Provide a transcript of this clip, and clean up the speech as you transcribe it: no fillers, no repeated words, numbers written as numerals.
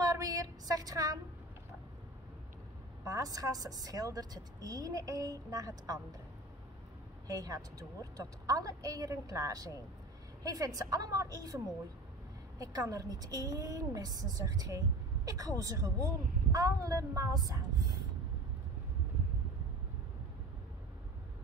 Maar weer, zegt Haan. Paashaas schildert het ene ei na het andere. Hij gaat door tot alle eieren klaar zijn. Hij vindt ze allemaal even mooi. Ik kan er niet één missen, zucht hij. Ik hou ze gewoon allemaal zelf.